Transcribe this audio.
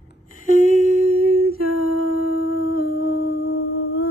Angel.